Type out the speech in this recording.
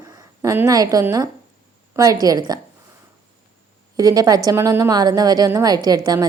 നന്നായിട്ടൊന്ന് വഴറ്റിയെടുക്കാം. ഇതിന്റെ പച്ചമണം ഒന്ന് മാറുന്ന വരെ ഒന്ന് വഴറ്റിയെടുത്താൽ മതി.